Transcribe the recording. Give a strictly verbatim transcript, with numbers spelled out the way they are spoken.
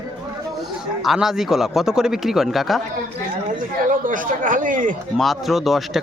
আনাজি কলা কত করে বিক্রি করেন কাকা? মাত্র দশ টাকা।